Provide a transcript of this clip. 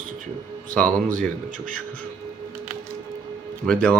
Tutuyor. Sağlığımız yerinde çok şükür. Ve devam.